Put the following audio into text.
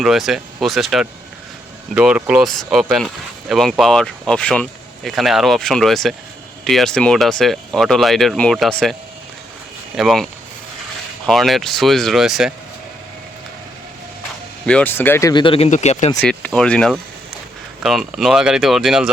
রয়েছে, push start, door close open এবং পাওয়ার option. এখানে আরও অপশন রয়েছে, টিআরসি মোড আছে, অটো লাইটের মোড আছে এবং হর্নের সুইচ রয়েছে। ভিউয়ার্স, গাড়িটির ভিতরে কিন্তু captain seat original, কারণ নোহা গাড়িতে অরিজিনাল।